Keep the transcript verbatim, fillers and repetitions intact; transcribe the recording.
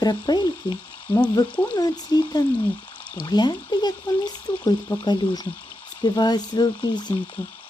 Крапельки, мов виконують свій танок. Погляньте, як вони стукають по калюжам, співають свою пісеньку.